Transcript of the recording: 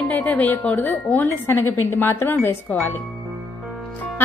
అయితే వేయకూడదు, ఓన్లీ శనగపిండి మాత్రమే వేసుకోవాలి.